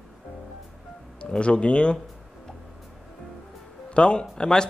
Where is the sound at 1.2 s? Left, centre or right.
Left.